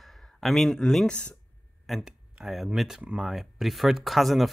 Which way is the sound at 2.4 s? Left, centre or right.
Centre.